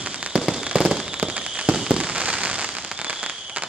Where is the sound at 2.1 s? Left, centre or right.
Right.